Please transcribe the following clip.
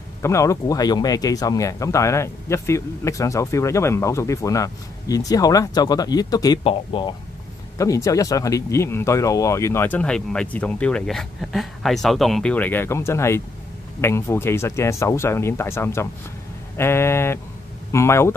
咁咧我都估係用咩機芯嘅，咁但係咧一 feel 拎上手 feel 咧，因為唔係好熟啲款啊，然之後咧就覺得咦都幾薄喎。咁然之後一上係鏈，咦唔對路喎，原來真係唔係自動錶嚟嘅，係手動錶嚟嘅。咁真係名副其實嘅手上鏈大三針。唔係好。